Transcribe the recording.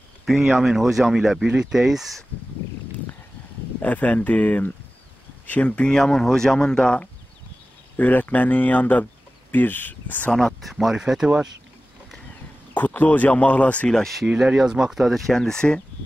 Bünyamin hocam ile birlikteyiz. Efendim, şimdi Bünyamin hocamın da öğretmenin yanında bir sanat marifeti var. Kutlu Hoca mahlasıyla şiirler yazmaktadır kendisi.